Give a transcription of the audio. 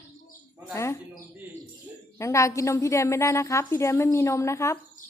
ฮะ น้องดาวกินนมพี่เดือนไม่ได้นะครับ พี่เดือนไม่มีนมนะครับ